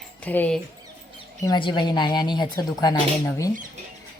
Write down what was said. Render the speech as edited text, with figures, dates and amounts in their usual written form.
तर ही माझी बहीण आहे आणि ह्याचं दुकान आहे नवीन.